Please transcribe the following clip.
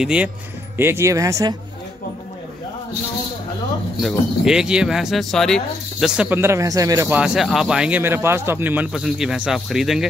दिए। एक ये भैंस है, देखो एक ये भैंस है, सारी 10 से 15 भैंसें मेरे पास है। आप आएंगे मेरे पास तो अपनी मनपसंद की भैंस आप खरीदेंगे।